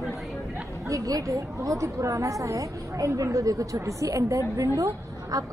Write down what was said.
ये गेट है, बहुत ही पुराना सा है। एंड विंडो देखो छोटी सी, and that window आपको।